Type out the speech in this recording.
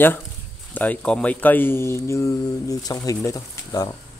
Nhá. Đấy, có mấy cây như trong hình đây thôi. Đó.